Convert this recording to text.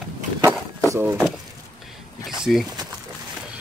So you can see.